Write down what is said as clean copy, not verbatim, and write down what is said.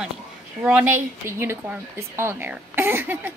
Ronnie the unicorn is on there.